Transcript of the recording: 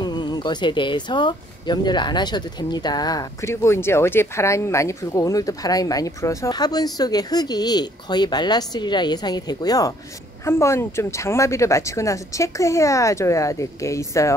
것에 대해서 염려를 안 하셔도 됩니다. 그리고 이제 어제 바람이 많이 불고 오늘도 바람이 많이 불어서 화분 속의 흙이 거의 말랐으리라 예상이 되고요. 한번 좀 장마비를 마치고 나서 체크해 줘야 될 게 있어요.